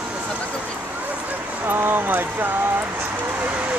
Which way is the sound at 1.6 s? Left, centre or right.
Right.